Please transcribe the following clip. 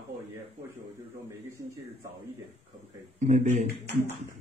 后也或许我就是说每个星期日早一点，可不可以？ Maybe.